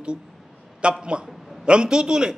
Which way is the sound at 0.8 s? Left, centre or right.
Right.